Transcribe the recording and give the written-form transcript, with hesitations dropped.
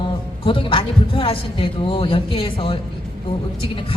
거동이 많이 불편하신데도 연계해서 움직이는.